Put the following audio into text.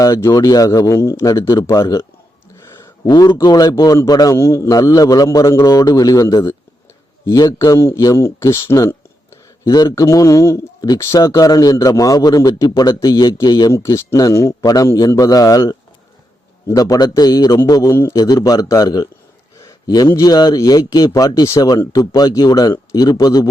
ஜோடியாகவும் நடித்திருப்பார்கள். ஊருக்கு உழைப்பவன் படம் நல்ல விளம்பரங்களோடு வெளிவந்தது. இயக்கம் எம். கிருஷ்ணன். இதற்கு முன் ரிக்ஷாக்காரன் என்ற மாபெரும் வெற்றி படத்தை இயக்கிய எம். கிருஷ்ணன் படம் என்பதால் இந்த படத்தை ரொம்பவும் எதிர்பார்த்தார்கள். எம்ஜிஆர் AK-47 துப்பாக்கியுடன் இருப்பது.